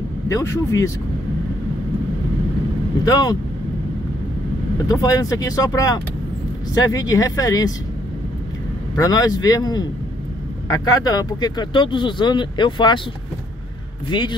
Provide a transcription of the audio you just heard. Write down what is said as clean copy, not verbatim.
Deu um chuvisco. Então, eu tô fazendo isso aqui só pra servir de referência, pra nós vermos a cada ano, porque todos os anos eu faço vídeos.